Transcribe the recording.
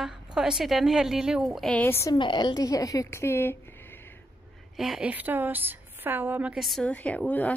Prøv at se den her lille oase med alle de her hyggelige, ja, efterårsfarver. Man kan sidde herude.